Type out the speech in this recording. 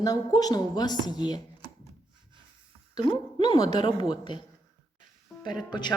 Вона у кожного у вас є. Тому нумо до роботи. Перед початком.